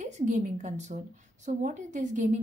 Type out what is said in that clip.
This gaming console. So what is this gaming?